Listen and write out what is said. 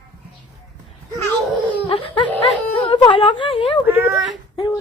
พลอยร้องไห้แล้วไปดูดิไปดู